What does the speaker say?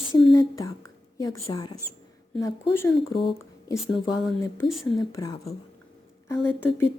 Не так, як зараз. На кожен крок існувало неписане правило. Але тобі.